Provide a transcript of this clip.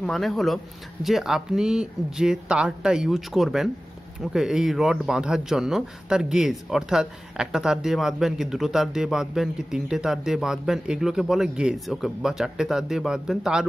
মানে হলো যে আপনি যে তারটা ইউজ করবেন, ওকে, এই রড বাঁধার জন্য তার গেজ, অর্থাৎ একটা তার দিয়ে বাঁধবেন কি দুটো তার দিয়ে বাঁধবেন কি তিনটে তার দিয়ে বাঁধবেন, এগুলোকে বলে গেজ, ওকে, বা চারটে তার দিয়ে বাঁধবেন, তার।